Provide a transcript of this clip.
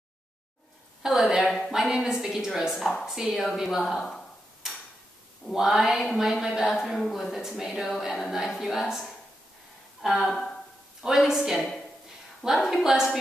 Hello there, my name is Vicki DeRosa, CEO of BWell Health. Why am I in my bathroom with a tomato and a knife, you ask? Oily skin. A lot of people ask me